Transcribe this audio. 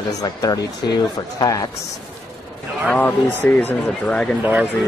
This is like 32 for tax. All these seasons of Dragon Ball Z.